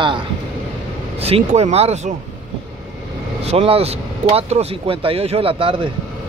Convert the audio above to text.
5 de marzo, son las 4:58 de la tarde.